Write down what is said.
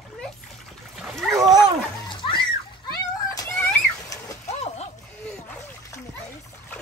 Oh, that was in the face.